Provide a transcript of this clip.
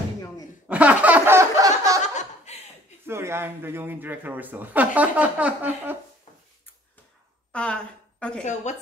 In Yongin. Sorry, I'm the Yongin director also. Okay. So what's